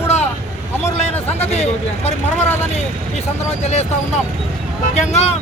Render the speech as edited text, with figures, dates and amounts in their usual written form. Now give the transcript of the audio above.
కూడా అమరులైన సంగతి మరి మరవరాదని ఈ సందర్భంగా తెలియజేస్తూ ఉన్నాం. ముఖ్యంగా.